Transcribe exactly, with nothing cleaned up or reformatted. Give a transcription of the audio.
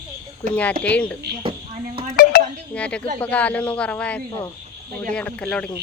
കുഞ്ഞാറ്റയുണ്ട്. കുഞ്ഞാറ്റക്ക് ഇപ്പോൾ കാലൊന്നും കുറവായപ്പോൾ ഓടി നടക്കൽ തുടങ്ങി.